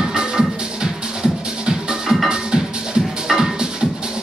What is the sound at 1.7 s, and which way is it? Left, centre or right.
Music, centre.